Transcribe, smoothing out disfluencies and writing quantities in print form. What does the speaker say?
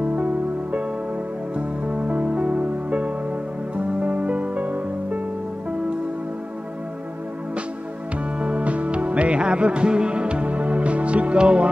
May have appeared to go.